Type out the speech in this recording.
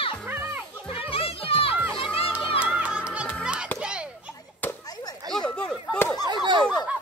Duro, duro, duro, duro.